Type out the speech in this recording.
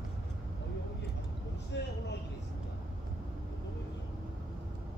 여기 동시에 올라가는 길이 있습니다.